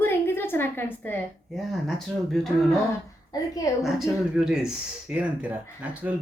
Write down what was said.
ಹೆಂಗಿದ್ರು ಚೆನ್ನಾಗಿ ಕಾಣಿಸ್ತಾರೆ. Yeah, natural beauty. ಅದಕ್ಕೆ. ನ್ಯಾಚುರಲ್ ಬ್ಯೂಟೀಸ್ ಏನಂತೀರಾ? ನ್ಯಾಚುರಲ್.